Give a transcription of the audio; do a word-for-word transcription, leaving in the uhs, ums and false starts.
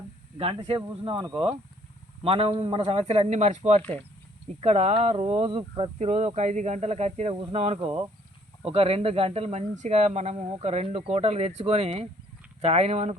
గంట సేపు కూర్చున్నాం అనుకో, మనం మన సమస్యలు అన్నీ మర్చిపోవచ్చే. ఇక్కడ రోజు ప్రతిరోజు ఒక ఐదు గంటలకు వచ్చి ఈడ కూర్చున్నాం అనుకో, ఒక రెండు గంటలు మంచిగా మనము ఒక రెండు కోటలు తెచ్చుకొని తాగినాం అనుకో.